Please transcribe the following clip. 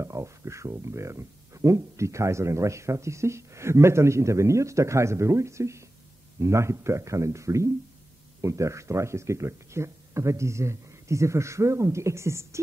Aufgeschoben werden. Und die Kaiserin rechtfertigt sich, Metternich interveniert, der Kaiser beruhigt sich, Neipperg kann entfliehen und der Streich ist geglückt. Ja, aber diese Verschwörung, die existiert.